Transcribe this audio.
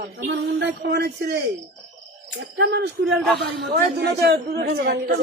আমার মনটাই কখন রে, একটা মানুষ কুড়ালটা বাড়ি মধ্যে।